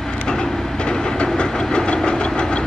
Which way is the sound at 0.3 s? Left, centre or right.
Left.